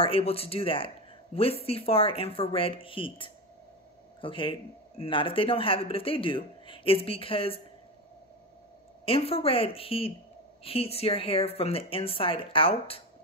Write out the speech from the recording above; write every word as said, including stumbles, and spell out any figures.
Are able to do that with the far infrared heat. Okay, not if they don't have it, but if they do, it's because infrared heat heats your hair from the inside out.